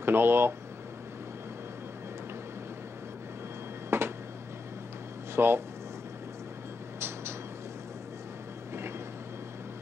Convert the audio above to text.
Canola oil, salt.